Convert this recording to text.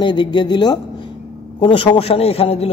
এদিক দিয়ে দিল কোনো সমস্যা নেই, এখানে দিল।